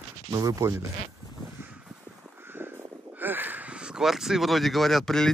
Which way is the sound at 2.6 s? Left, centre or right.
Right.